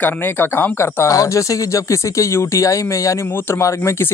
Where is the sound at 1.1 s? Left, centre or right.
Left.